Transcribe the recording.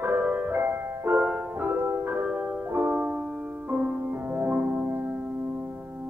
(no speech)